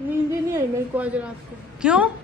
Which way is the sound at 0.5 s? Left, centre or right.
Centre.